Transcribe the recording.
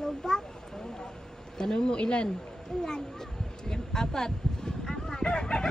Lubak. Tanong mo ilan? Ilan? Apat. Apat.